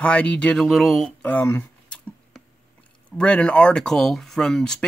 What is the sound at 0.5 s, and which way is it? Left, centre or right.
Speech, centre.